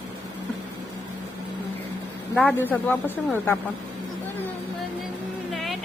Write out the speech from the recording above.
10 दिवसात वापस येणार होत आपण. नाही.